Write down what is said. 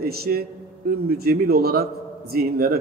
Eşi Ümmü Cemil olarak zihinlere.